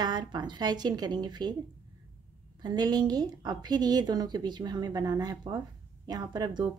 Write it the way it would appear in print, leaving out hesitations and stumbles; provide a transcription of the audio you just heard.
4 5 5 chain करेंगे, फिर फंदे लेंगे और फिर ये दोनों के बीच में हमें बनाना है पफ। यहाँ पर अब 2।